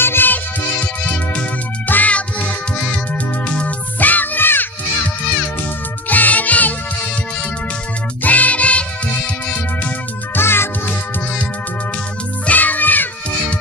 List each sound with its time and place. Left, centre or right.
0.0 s music: left
6.0 s music: left
8.2 s music: left
10.3 s music: left
12.4 s music: left